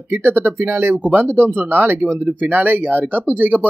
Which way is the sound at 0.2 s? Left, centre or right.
Right.